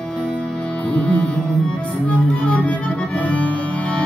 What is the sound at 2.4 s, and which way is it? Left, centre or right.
Accordion, left.